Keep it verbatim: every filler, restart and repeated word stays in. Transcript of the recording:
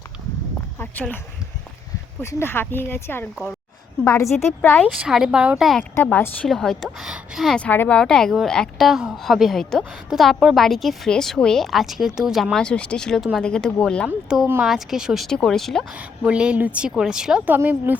আর চলো, প্রচণ্ড হাঁপিয়ে গেছি আর গরম। বাড়ি যেতে প্রায় সাড়ে বারোটা একটা বাজছিল হয়তো, হ্যাঁ সাড়ে বারোটা এগারো একটা হবে হয়তো। তো তারপর বাড়িকে ফ্রেশ হয়ে, আজকে তো জামাই ষষ্ঠী ছিল তোমাদেরকে তো বললাম, তো মা আজকে ষষ্ঠী করেছিল বলে লুচি করেছিল, তো আমি লুচি।